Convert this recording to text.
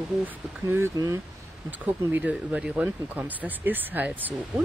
Beruf begnügen und gucken, wie du über die Runden kommst. Das ist halt so.